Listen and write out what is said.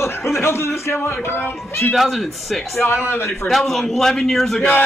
When the hell did this come out? 2006. Yeah, I don't have any friends. That was 11 years ago.